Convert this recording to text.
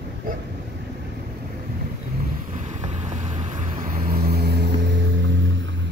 (no speech)